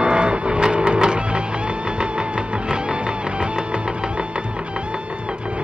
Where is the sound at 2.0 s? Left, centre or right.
Right.